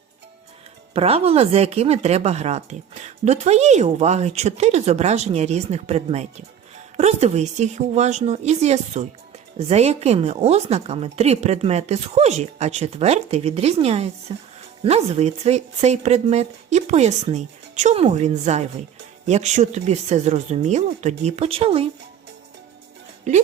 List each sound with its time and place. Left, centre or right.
0.9 s speech: right
23.3 s speech: right